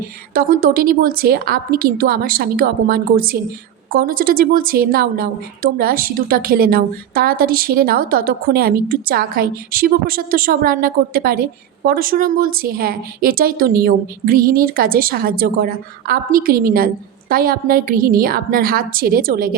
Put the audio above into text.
তখন তটিনী বলছে, আপনি কিন্তু আমার স্বামীকে অপমান করছেন। কর্ণ চ্যাটার্জি বলছে, নাও নাও, তোমরা সিঁদুরটা খেলে নাও, তাড়াতাড়ি সেরে নাও, ততক্ষণে আমি একটু চা খাই। শিবপ্রসাদ তো সব রান্না করতে পারে। পরশুরাম বলছে, হ্যাঁ, এটাই তো নিয়ম, গৃহিণীর কাজে সাহায্য করা। আপনি ক্রিমিনাল, তাই আপনার গৃহিণী আপনার হাত ছেড়ে চলে গেছে।